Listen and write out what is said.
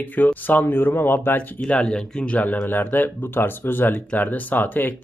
Gerekiyor sanmıyorum ama belki ilerleyen güncellemelerde bu tarz özellikler de saate.